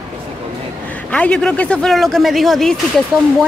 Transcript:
Que se conecta. Ay, yo creo que eso fue lo que me dijo Dizzy, que son buenos.